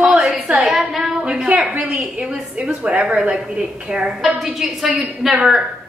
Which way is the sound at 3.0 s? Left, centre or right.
Right.